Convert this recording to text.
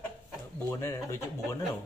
4ហ្នឹងដូចជា4ហ្នឹង។